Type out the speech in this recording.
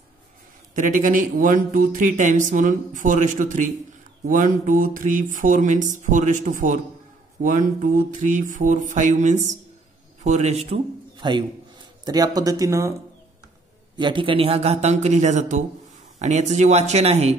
तर या ठिकाणी 1 2 3 टाइम्स म्हणून 4 raise to 3, 1 2 3 4 means 4 raise to 4, 1 2 3 4 5 means 4 raise to 5. तर या पद्धतीनं या ठिकाणी हा घातांक लिहिला जातो आणि याचं जे वाचन आहे.